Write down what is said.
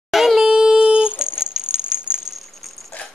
Lily.